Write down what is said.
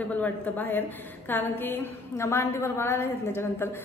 वाटतं बाहेर, कारण की मांडीवर बाळाला घेतल्याच्या नंतर.